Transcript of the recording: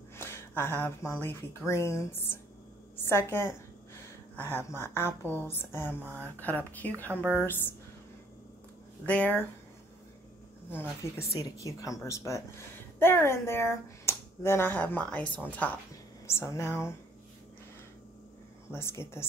I have my leafy greens second. I have my apples and my cut up cucumbers there. I don't know if you can see the cucumbers, but they're in there. Then I have my ice on top. So now let's get this.